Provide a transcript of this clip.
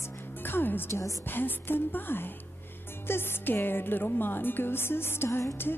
Cars just passed them by. The scared little mongooses started